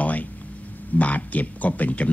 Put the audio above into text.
อย บาดเจ็บก็เป็นจำ